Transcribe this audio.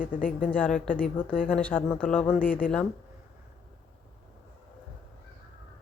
দেখবেন যে আরও একটা দিব। তো এখানে স্বাদ মতো লবণ দিয়ে দিলাম।